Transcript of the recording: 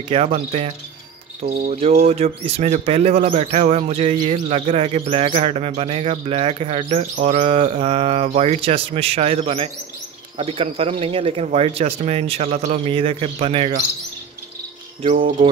क्या बनते हैं। तो जो इसमें जो पहले वाला बैठा हुआ है, मुझे ये लग रहा है कि ब्लैक हेड में बनेगा, ब्लैक हेड और वाइट चेस्ट में शायद बने, अभी कंफर्म नहीं है, लेकिन वाइट चेस्ट में इंशाअल्लाह ताला उम्मीद है कि बनेगा। जो।